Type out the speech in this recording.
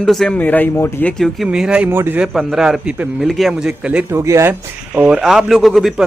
To same मेरा emote ये, क्योंकि मेरा इमोट जो है 15 RP पे मिल गया, मुझे कलेक्ट हो गया है। और आप लोगों को भी।